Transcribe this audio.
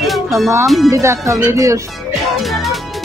Tamam, bir dakika veriyor.